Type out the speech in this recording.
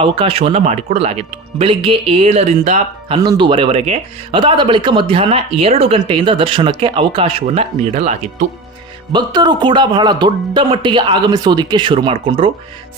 ಅವಕಾಶವನ್ನು ಮಾಡಿಕೊಡಲಾಗಿತ್ತು. ಬೆಳಿಗ್ಗೆ 7ರಿಂದ 11:30ವರೆಗೆ, ಅದಾದ ಬಳಿಕ ಮಧ್ಯಾಹ್ನ 2 ಗಂಟೆಯಿಂದ ದರ್ಶನಕ್ಕೆ ಅವಕಾಶವನ್ನು ನೀಡಲಾಗಿತ್ತು. ಭಕ್ತರು ಕೂಡ ಬಹಳ ದೊಡ್ಡ ಮಟ್ಟಿಗೆ ಆಗಮಿಸೋದಕ್ಕೆ ಶುರು ಮಾಡಿಕೊಂಡ್ರು.